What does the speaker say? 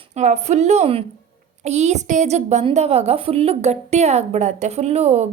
Full ಈ ಸ್ಟೇಜಿಗೆ ಬಂದವಾಗ full ಗಟ್ಟಿ ಆಗಿಬಿಡತ್ತೆ ಫುಲ್ಲು.